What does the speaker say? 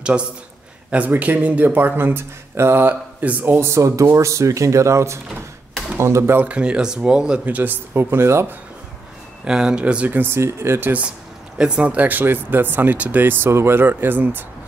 Just as we came in, the apartment is also a door, so you can get out on the balcony as well. Let me just open it up. And as you can see, it's not actually that sunny today, so the weather isn't